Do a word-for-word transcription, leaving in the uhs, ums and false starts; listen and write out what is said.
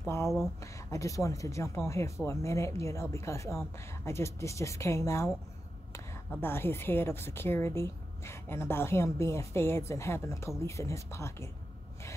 Follow. I just wanted to jump on here for a minute, you know, because um, I just this just came out about his head of security and about him being feds and having the police in his pocket.